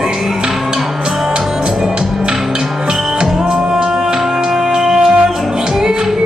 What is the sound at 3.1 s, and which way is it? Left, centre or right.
Music, centre.